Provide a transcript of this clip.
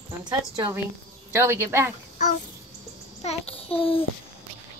Don't touch Jovi. Jovi, get back. Oh, back.